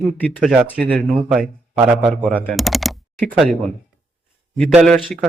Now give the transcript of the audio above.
তীর্থযাত্রীদের নৌকায় পারাপার করাতেন। শিক্ষা জীবন। বিদ্যালয়ের শিক্ষা।